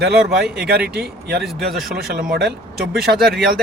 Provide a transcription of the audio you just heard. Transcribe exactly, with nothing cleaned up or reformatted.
দেলোয়ার ভাই এই গাড়িটি ইয়ারিস দুই হাজার ষোলো সালের মডেল, চব্বিশ হাজার রিয়াল।